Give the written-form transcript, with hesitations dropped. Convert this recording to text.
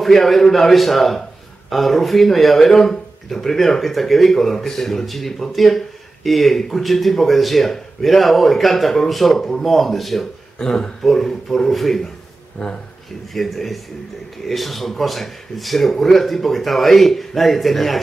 Fui a ver una vez a Rufino y a Verón, la primera orquesta que vi con la orquesta de Francini Pontier, y escuché un tipo que decía, mirá vos, y canta con un solo pulmón, decía, por Rufino. Esas son cosas, se le ocurrió al tipo que estaba ahí, nadie tenía